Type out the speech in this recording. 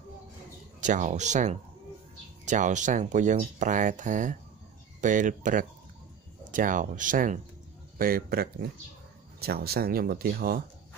ចោសាំងចោសាំងពួកយើងប្រែថាពេលព្រឹកចោសាំងពេលព្រឹកណាចោសាំងខ្ញុំឧទាហរណ៍។